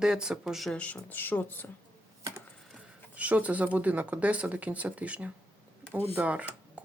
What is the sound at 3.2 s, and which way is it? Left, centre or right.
Speech, centre.